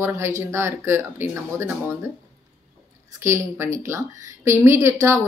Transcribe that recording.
Oral hygiene தான் இருக்குது அப்படின்னும் போது நம்ம வந்து ஸ்கேலிங் பண்ணிக்கலாம். இப்போ இமீடியட்டாக.